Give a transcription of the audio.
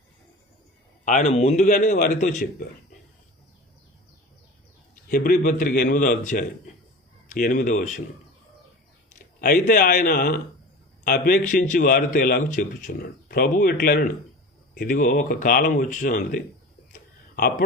ఆయన ముందుగానే వారితో చెప్పారు. హెబ్రీ పత్రిక 8వ అధ్యాయం 8వ వచనం. అయితే ఆయన అపేక్షించి వారితో ఎలాగో చెప్పుచున్నాడు, ప్రభు ఇట్లనెను, ఇదిగో ఒక కాలం వచ్చుచున్నది, అప్పుడు.